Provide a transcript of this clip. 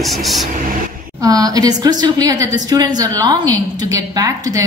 It is crystal clear that the students are longing to get back to their